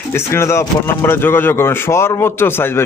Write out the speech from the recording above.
স্ক্রিনে দেওয়া ফোন নম্বরে যোগাযোগ করবেন। সর্বোচ্চ সাইজ ভাই।